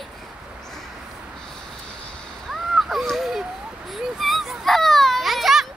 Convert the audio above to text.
Janča!